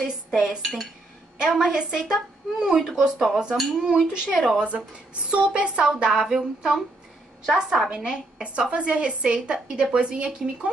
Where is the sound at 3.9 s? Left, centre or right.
Centre.